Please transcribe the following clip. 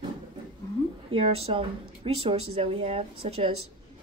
Here are some resources that we have, such as